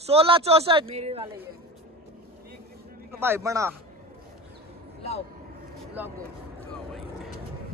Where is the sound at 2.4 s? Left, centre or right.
Right.